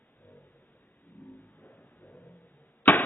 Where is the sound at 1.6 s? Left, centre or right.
Left.